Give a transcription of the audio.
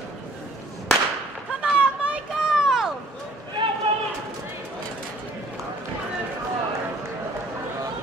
Come on, Michael!